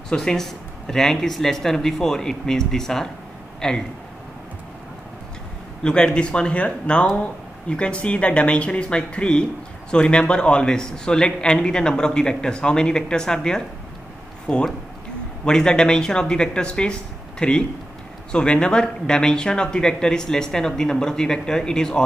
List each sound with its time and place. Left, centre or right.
0.1 s speech: centre
5.9 s speech: centre